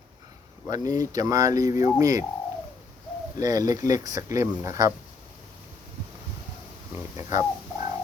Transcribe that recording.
วันนี้จะมารีวิวมีด แล่เล็กๆสักเล่มนะครับ มีดนะครับ